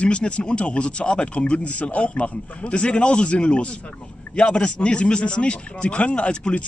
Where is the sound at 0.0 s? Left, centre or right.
Left.